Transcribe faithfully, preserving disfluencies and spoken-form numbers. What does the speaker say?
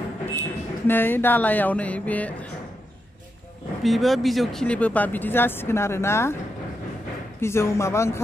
नै दालायाव नै बे बिबो बिजौ खिलिबोबा बिदि जासिगोन आरोना, बिजौ माबा ओंखार।